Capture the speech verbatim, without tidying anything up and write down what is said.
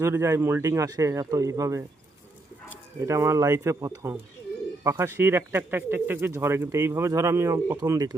ঝরে যায়, মোল্ডিং আসে এত এইভাবে, এটা আমার লাইফে প্রথম। পাখা শির একটা একটা একটা একটা করে ঝরে, কিন্তু এইভাবে ঝরা আমি প্রথম দেখলাম।